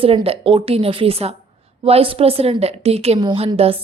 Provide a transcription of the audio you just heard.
President OT Nafeesa, vice president TK Mohandas.